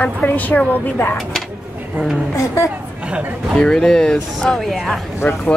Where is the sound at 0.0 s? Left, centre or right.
Left.